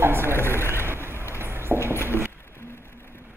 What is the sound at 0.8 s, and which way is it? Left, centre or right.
Vehicle, right.